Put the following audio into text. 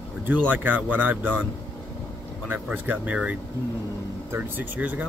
Or do like what I've done when I first got married 36 years ago.